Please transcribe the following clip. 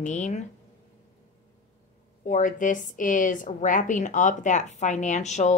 Mean. Or this is wrapping up that financial